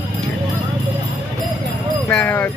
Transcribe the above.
मैं।